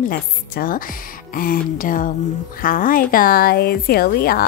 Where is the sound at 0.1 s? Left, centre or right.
Left.